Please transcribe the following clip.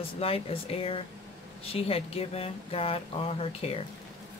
As light as air, she had given God all her care.